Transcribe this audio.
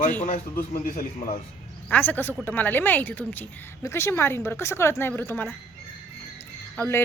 बायको नाही तर दुश्मन दिसालीस मला आज. असं कसं कुठं? मला लय माहिती तुमची. मी कशी मारीन बरं? कसं कळत नाही बरं तुम्हाला? अहो, लय.